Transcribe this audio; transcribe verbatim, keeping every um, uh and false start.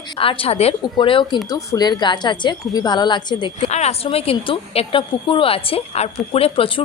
আর ছাদের উপরেও কিন্তু ফুলের গাছ আছে, খুবই ভালো লাগছে দেখতে। আর আশ্রমে কিন্তু একটা পুকুরও আছে, আর পুকুরে প্রচুর।